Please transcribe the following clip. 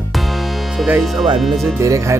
So guys, अब हामीले चाहिँ धेरै खाएर।